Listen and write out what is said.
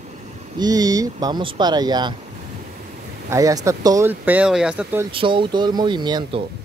Y vamos para allá. Allá está todo el pedo, allá está todo el show, todo el movimiento.